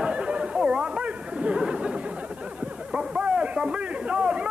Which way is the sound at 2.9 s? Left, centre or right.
Right.